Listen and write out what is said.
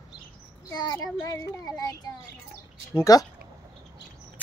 ఇంకా?